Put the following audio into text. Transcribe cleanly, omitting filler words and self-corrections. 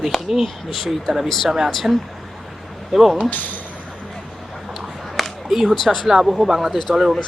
দেখিনি, নিশ্চয়ই তারা বিশ্রামে আছেন। এবং এই হচ্ছে আসলে আবহ বাংলাদেশ দলের।